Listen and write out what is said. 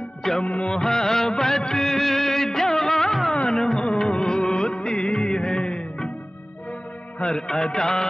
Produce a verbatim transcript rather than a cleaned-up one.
जब मोहब्बत जवान होती है, हर अदा।